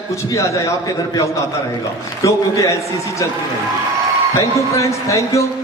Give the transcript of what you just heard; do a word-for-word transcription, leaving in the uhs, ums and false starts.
कुछ भी आ जाए, आपके घर पे आउट आता रहेगा। क्यों? क्योंकि एलसीसी चलती रहेगी। Thank you friends, thank you.